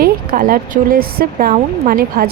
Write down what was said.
Colour চলে এসছে brown, মানে ভাজা।